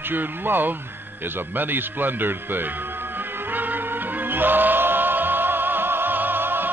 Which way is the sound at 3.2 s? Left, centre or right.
Right.